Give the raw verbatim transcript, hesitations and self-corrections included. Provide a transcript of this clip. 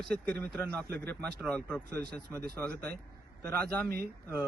शेतकरी मित्रांनो, आपलं grape master all crop solutions मध्ये स्वागत आहे. तर आज आम्ही अ,